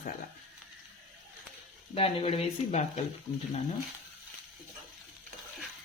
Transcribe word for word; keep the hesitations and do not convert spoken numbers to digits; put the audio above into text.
మసాలా దాన్ని కూడా వేసి బాగా కలుపుకుంటున్నాను.